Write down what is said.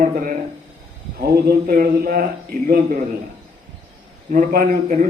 ಮಾಡ್ತಾರೆ? ಹೌದು ಅಂತ ಹೇಳೋದಿಲ್ಲ, ಇಲ್ಲೋ ಅಂತ ಹೇಳೋದಿಲ್ಲ. ನೋಡಪ್ಪ, ನೀವು ಕನ್ವಿನ್ಸ್.